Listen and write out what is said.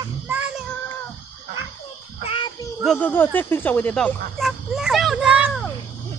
Go, go, go. Take picture with the dog. No.